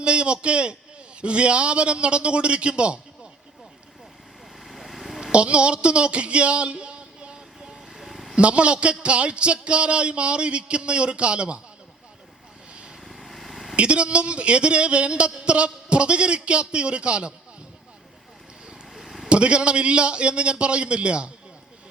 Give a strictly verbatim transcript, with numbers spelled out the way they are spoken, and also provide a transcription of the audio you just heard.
ഒക്കെ വ്യാപനം നടന്നുകൊണ്ടിരിക്കുമ്പോ ഒന്ന് ഓർത്തു നോക്കിയാൽ നമ്മളൊക്കെ കാഴ്ചക്കാരായി മാറിയിരിക്കുന്ന ഒരു കാലമാണ്. ഇതിനൊന്നും എതിരെ വേണ്ടത്ര പ്രതികരിക്കാത്ത ഒരു കാലം. പ്രതികരണമില്ല എന്ന് ഞാൻ പറയുന്നില്ല.